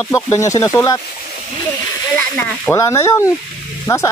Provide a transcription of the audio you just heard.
Notebook, doon yung sinusulat. Hindi, wala na. Wala na yon. Nasa